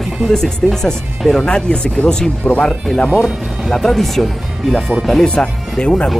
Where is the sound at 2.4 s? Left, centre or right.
Left.